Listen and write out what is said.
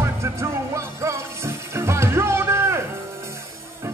22 welcomes Coyote.